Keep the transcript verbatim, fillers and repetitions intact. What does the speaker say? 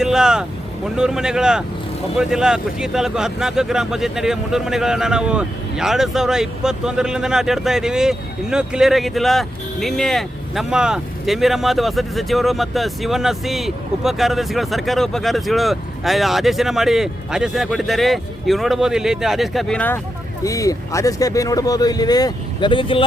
ಜಿಲ್ಲಾ ಮುನ್ನೂರು ಮನೆಗಳ, ಕೊಪ್ಪಳ ಜಿಲ್ಲಾ ಕುಷ್ಟಗಿ ತಾಲೂಕು ಹದಿನಾಲ್ಕು ಗ್ರಾಮ ಪಂಚಾಯತ್ ನಡುವೆ ಮುನ್ನೂರು ಮನೆಗಳನ್ನು ನಾವು ಎರಡು ಸಾವಿರ ಇಪ್ಪತ್ತೊಂದರಿಂದ ಅಡ್ಡಾಡ್ತಾ ಇದ್ದೀವಿ. ಇನ್ನೂ ಕ್ಲಿಯರ್ ಆಗಿದ್ದಿಲ್ಲ. ನಿನ್ನೆ ನಮ್ಮ ಜಮೀರ್ ಅಹಮದ್ ವಸತಿ ಸಚಿವರು ಮತ್ತು ಶಿವಣ್ಣ ಸಿ ಉಪ ಕಾರ್ಯದರ್ಶಿಗಳು, ಸರ್ಕಾರ ಉಪ ಕಾರ್ಯದರ್ಶಿಗಳು ಆ, ಆದೇಶನ ಮಾಡಿ ಆದೇಶನ ಕೊಟ್ಟಿದ್ದಾರೆ. ಇವು ನೋಡ್ಬೋದು, ಇಲ್ಲಿ ಐತೆ ಆದೇಶ ಕಾಪಿನ. ಈ ಆದೇಶ ಕಾಪಿ ನೋಡ್ಬೋದು, ಇಲ್ಲಿದೆ. ಗದಗ ಜಿಲ್ಲಾ.